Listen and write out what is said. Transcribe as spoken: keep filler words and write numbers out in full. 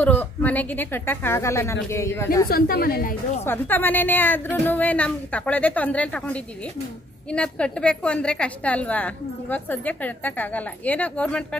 ಮನೆಗಿನೇ ಕಟ್ಟಕ್ ಆಗಲ್ಲ ನಮ್ಗೆ ಇವಾಗ. ನಿಮ್ ಸ್ವಂತ ಮನೆನಾ ಇದು? ಸ್ವಂತ ಮನೆನೇ ಆದ್ರೂನು ನಮ್ಗೆ ತಗೊಳ್ಳೋದೇ ತೊಂದ್ರೆಲಿ ತಗೊಂಡಿದೀವಿ. ಇನ್ನ ಅದ್ ಕಟ್ಟಬೇಕು ಅಂದ್ರೆ ಕಷ್ಟ ಅಲ್ವಾ? ಇವಾಗ ಸದ್ಯ ಕಟ್ಟಕ್ ಆಗಲ್ಲ. ಏನೋ ಗೌರ್ಮೆಂಟ್.